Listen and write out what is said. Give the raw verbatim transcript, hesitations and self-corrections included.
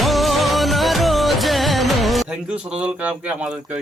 Thank you Shatadal ক্লাবকে আমাদেরকে।